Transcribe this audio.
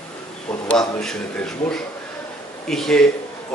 Πρωτοβάθμιους συνεταιρισμούς. Είχε